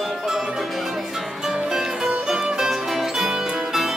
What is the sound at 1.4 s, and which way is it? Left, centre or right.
Music, centre.